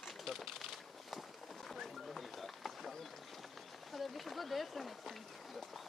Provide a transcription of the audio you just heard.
We should go there, sir, next time.